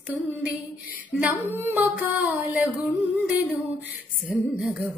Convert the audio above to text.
నమ్మకాల గుండెను సన్నగా.